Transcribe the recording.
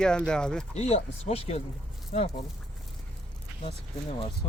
Geldi abi. İyi yapmışsın. Hoş geldin. Ne yapalım? Nasipte ne varsa.